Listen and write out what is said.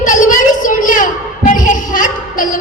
तलवारी सोडल्या, पण हे हात.